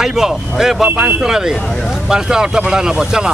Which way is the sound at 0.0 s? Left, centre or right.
Centre.